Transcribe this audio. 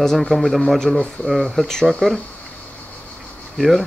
Doesn't come with a module of head tracker here.